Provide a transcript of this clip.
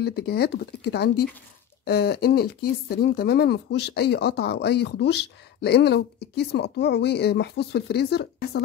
الاتجاهات، وبتاكد عندي ان الكيس سليم تماما، ما فيهوش اي قطع أو اي خدوش، لأن لو الكيس مقطوع ومحفوظ في الفريزر هيحصل.